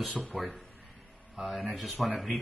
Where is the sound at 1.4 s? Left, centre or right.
Centre.